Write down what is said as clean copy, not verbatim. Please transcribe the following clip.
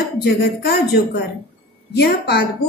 जगत का जोकर। यह पादपों।